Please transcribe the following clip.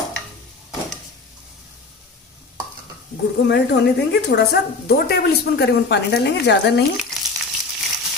गुड़ को मेल्ट होने देंगे। थोड़ा सा 2 टेबल स्पून करीबन पानी डालेंगे, ज्यादा नहीं।